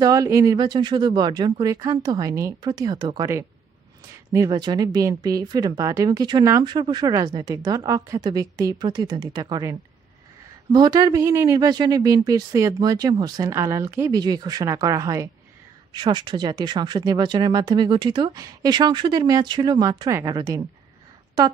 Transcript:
দল এই নির্বাচন শুধু বর্জন করে ক্ষান্ত হয়নি, প্রতিহত করে। নির্বাচনে BNP, freedom party এবং কিছু নাম সর্বস্ব রাজনৈতিক দল অখ্যাত ব্যক্তি প্রতিদ্বন্দ্বিতা করেন। ভোটারবিহীন এই নির্বাচনে বিএনপির সৈয়দ মোয়াজ্জেম হোসেন আলালকে বিজয়ী ঘোষণা করা হয়। ষষ্ঠ জাতীয় সংসদ নির্বাচনের মাধ্যমে গঠিত এই সংসদের মেয়াদ ছিল মাত্র 11 দিন।